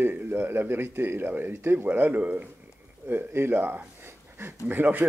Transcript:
La vérité et la réalité, voilà mélanger.